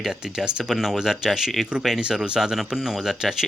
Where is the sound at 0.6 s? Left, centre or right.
Centre.